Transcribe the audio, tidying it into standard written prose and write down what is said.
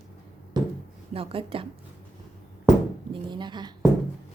เราก็จับ อย่างนี้นะคะ